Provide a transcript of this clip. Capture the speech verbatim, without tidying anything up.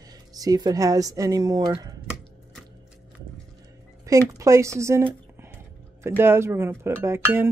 See if it has any more pink places in it. If it does, we're gonna put it back in.